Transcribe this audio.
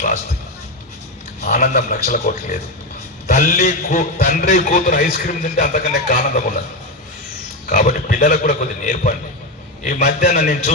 ఆస్తి. ఆనందం లక్షల కోట్లు లేదు. తండ్రి కూతురు ఐస్ క్రీమ్ తింటే అంతకన్నా ఎక్కువ ఆనందం ఉన్నది. కాబట్టి పిల్లలకు కూడా కొద్దిగా నేర్పండి. ఈ మధ్యన నేను.